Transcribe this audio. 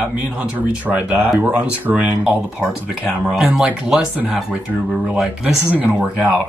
Me and Hunter, we tried that. We were unscrewing all the parts of the camera, and like less than halfway through, we were like, this isn't gonna work out.